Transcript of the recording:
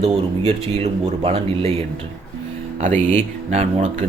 ஒரு முயற்சியிலும் ஒரு பலன் இல்லை என்று. அதை நான் உனக்கு.